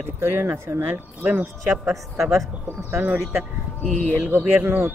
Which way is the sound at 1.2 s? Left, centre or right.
Right.